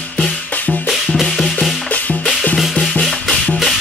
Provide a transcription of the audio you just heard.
(no speech)